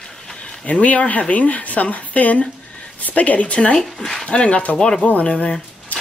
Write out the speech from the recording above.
And we are having some thin spaghetti tonight. I done got the water boiling over there.